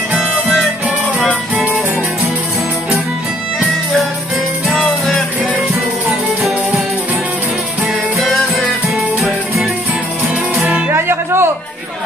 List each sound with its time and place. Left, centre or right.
8.8 s music: centre
10.9 s music: right